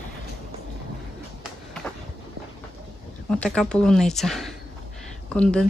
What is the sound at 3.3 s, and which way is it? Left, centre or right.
Speech, centre.